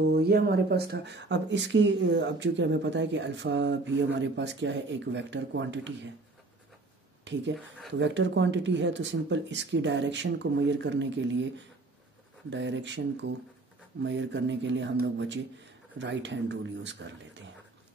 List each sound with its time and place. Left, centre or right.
0.1 s speech: right
7.3 s speech: right